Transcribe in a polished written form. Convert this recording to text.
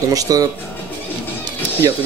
Потому что я-то